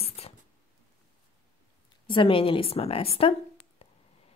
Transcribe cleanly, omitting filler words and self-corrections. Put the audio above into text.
Zamenili smo mesta.